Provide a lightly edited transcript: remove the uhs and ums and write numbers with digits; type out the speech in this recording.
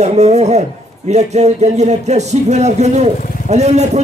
Armor. Il a gagné la classique Van Arguenon. Allez, on l'applaudit.